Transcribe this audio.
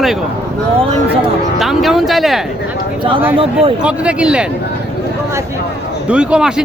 আলাইকুম। দাম কেমন চাইলেন? 90। কতটা কিনলেন? 2 কম 80।